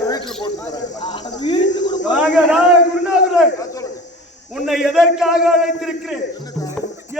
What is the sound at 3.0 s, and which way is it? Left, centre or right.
Speech, centre.